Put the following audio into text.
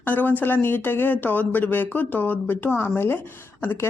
ಅಂದರೆ ಒಂದು ಸಲ ನೀಟಾಗಿ ತೊಳೆದು ಬಿಡಬೇಕು. ತೊಳೆದ್ಬಿಟ್ಟು ಆಮೇಲೆ ಅದಕ್ಕೆ.